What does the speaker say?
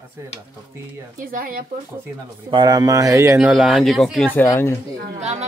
Hace las tortillas. Quizás ella por cocina los frijoles. Para más ella y no la Angie con 15 años.